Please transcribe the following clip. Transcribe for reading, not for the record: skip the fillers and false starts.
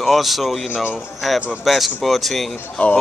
Also, you know, have a basketball team.